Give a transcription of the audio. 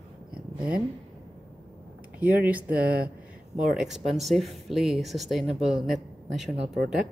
And then here is the more expansively sustainable net national product.